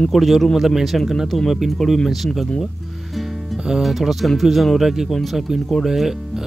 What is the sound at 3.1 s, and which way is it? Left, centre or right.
Music, centre.